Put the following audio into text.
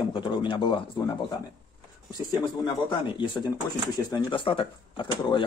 Которая у меня была с двумя болтами. У системы с двумя болтами есть один очень существенный недостаток, от которого я